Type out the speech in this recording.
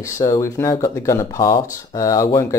So we've now got the gun apart. I won't go